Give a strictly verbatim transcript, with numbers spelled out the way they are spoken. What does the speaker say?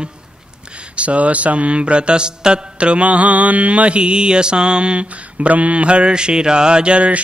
स संव्रतस्तत्र महान् महीयसां ब्रह्मर्षिराजर्षि।